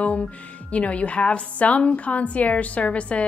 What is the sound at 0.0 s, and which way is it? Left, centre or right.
A woman's voice, left.